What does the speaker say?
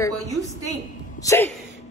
Well, you stink. She.